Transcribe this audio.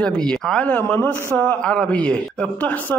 أجنبية على منصة عربية بتحصل.